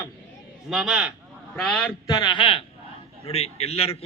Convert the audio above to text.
ಮಮ ಪ್ರಾರ್ಥನಾ. ನೋಡಿ, ಎಲ್ಲರೂ.